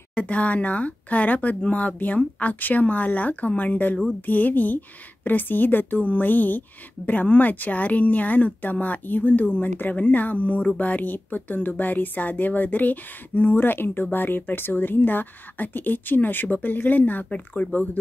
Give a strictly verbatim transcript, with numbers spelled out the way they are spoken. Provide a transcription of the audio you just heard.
ಪ್ರಧಾನ ಕರಪದ್ಮಾಭ್ಯಂ ಅಕ್ಷಮಾಲಾ ಕಮಂಡಲು ದೇವಿ ಪ್ರಸೀದತು ಮಯಿ ಬ್ರಹ್ಮಚಾರಿಣ್ಯಾನುತ್ತಮ. ಈ ಒಂದು ಮಂತ್ರವನ್ನು ಮೂರು ಬಾರಿ ಇಪ್ಪತ್ತೊಂದು ಬಾರಿ ಸಾಧ್ಯವಾದರೆ ನೂರ ಎಂಟು ಬಾರಿ ಪಠಿಸೋದ್ರಿಂದ ಅತಿ ಹೆಚ್ಚಿನ ಶುಭ ಫಲಗಳನ್ನು ಪಡೆದುಕೊಳ್ಬಹುದು.